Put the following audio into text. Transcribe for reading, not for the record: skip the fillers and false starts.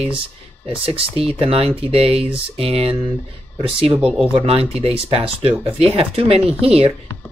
60 to 90 days, and receivable over 90 days past due. If they have too many here,